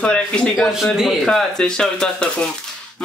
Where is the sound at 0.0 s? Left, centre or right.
Centre.